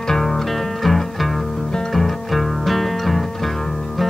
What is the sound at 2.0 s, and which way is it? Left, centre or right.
Music, centre.